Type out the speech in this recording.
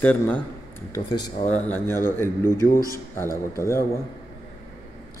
Externa. Entonces ahora le añado el Blue Juice a la gota de agua.